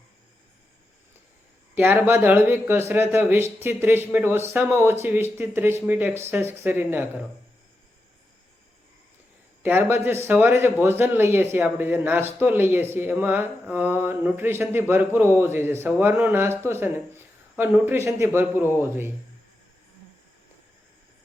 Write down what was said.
ત્યારબાદ હળવી કસરત 20થી 30 મિનિટ, ઓછામાં ઓછી 20થી 30 મિનિટ એક્સરસાઇઝ શરીરને કરો. ત્યારબાદ જે સવારે જે ભોજન લઈએ છીએ આપણે, જે નાસ્તો લઈએ છીએ, એમાં ન્યુટ્રિશનથી ભરપૂર હોવો જોઈએ. સવારનો નાસ્તો છે ને, ન્યુટ્રિશનથી ભરપૂર હોવો જોઈએ.